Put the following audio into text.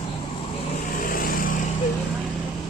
(no speech)